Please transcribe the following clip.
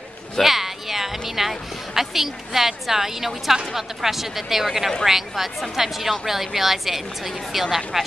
Yeah. I mean, I think that, you know, we talked about the pressure that they were going to bring, but sometimes you don't really realize it until you feel that pressure.